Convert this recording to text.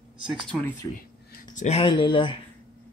6:23. Say hi, Layla.